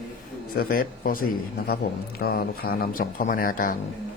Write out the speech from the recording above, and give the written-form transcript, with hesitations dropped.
Surface Pro 4 นะครับผมก็ลูกค้านำส่งเข้ามาในอาการ